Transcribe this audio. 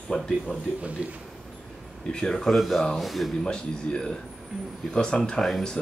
What date, what date, what date. If you recorded down, it'll be much easier. Because sometimes.